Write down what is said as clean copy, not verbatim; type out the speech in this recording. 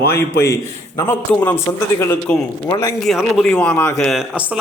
வாய்ப்பை நமக்கும் நம் சந்ததிகளுக்கும் வழங்கி அருள் புரிவானாக.